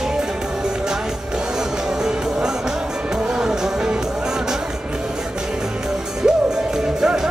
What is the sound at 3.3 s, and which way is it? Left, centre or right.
Music, centre.